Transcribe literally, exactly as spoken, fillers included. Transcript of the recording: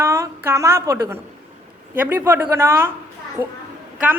Comma போட்டுக்கணும். எப்படி போட்டுக்கணும்? கமா.